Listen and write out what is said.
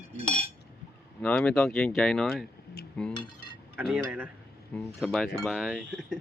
น้อยไม่ต้องเกรงใจน้อย อันนี้อะไรนะ สบายสบาย